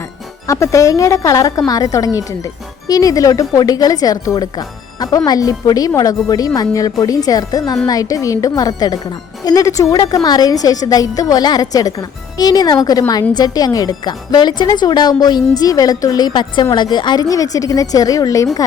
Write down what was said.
അപ്പോൾ തേങ്ങയുടെ കളറൊക്കെ മാറി തുടങ്ങിയിട്ടുണ്ട്. ഇനി ഇതിലോട്ട് പൊടികൾ ചേർത്ത് കൊടുക്കാം. അപ്പോൾ മല്ലിപ്പൊടി, മുളക് പൊടി, മഞ്ഞൾപ്പൊടിയും ചേർത്ത് നന്നായിട്ട് വീണ്ടും വറുത്തെടുക്കണം. എന്നിട്ട് ചൂടൊക്കെ മാറിയതിന് ശേഷം ഇതുപോലെ അരച്ചെടുക്കണം. ഇനി നമുക്കൊരു മൺചട്ടി അങ്ങ് എടുക്കാം. വെളിച്ചെണ്ണ ചൂടാവുമ്പോൾ ഇഞ്ചി, വെളുത്തുള്ളി, പച്ചമുളക്, അരിഞ്ഞു വെച്ചിരിക്കുന്ന ചെറിയ ഉള്ളിയും.